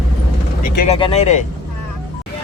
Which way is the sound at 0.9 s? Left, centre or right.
Centre.